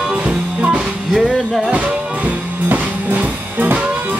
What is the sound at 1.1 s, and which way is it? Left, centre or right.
Music, centre.